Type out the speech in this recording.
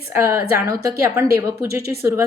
जाणवतं की आपण देवपूजेची सुरुवात.